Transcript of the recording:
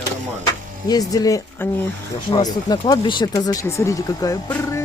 Ездили они у нас тут на кладбище-то зашли. Смотрите, какая.